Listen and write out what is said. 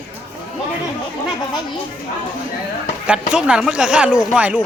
กัดซุมนั่นมันก็ค่าลูกน้อยลูก